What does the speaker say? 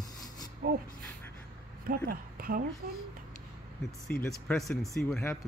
Oh, Papa, power button? Let's see, let's press it and see what happens.